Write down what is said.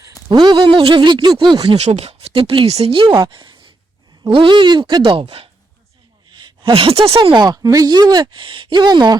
Ловимо вже в літню кухню, щоб в теплі сиділа, ловив і вкидав. Це сама. Ми їли, і вона.